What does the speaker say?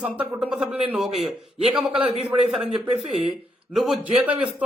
సొంత కుటుంబ సభ్యులు నిన్ను ఒక ఏకముక్కలా తీసిపడేశారని చెప్పేసి నువ్వు జీతం ఇస్తూ.